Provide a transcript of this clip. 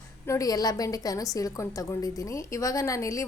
ನೋಡಿ, ಎಲ್ಲ ಬೆಂಡೆಕಾಯಿನೂ ಸೀಳ್ಕೊಂಡು ತಗೊಂಡಿದ್ದೀನಿ. ಇವಾಗ ನಾನಿಲ್ಲಿ